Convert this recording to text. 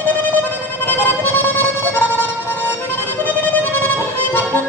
(no speech)